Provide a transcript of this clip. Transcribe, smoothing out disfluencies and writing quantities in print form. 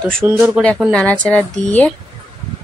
তো সুন্দর করে এখন নাড়াচাড়া দিয়ে।